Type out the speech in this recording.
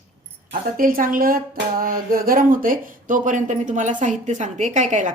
आता तेल चांगलं गरम होतंय तोपर्यंत मी तुम्हाला साहित्य सांगते काय काय लागतं.